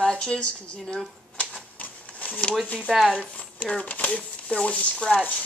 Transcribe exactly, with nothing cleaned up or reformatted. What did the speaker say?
Scratches, because you know, it would be bad if there if there was a scratch.